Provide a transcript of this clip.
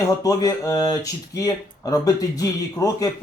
Готові чіткі робити дії і кроки.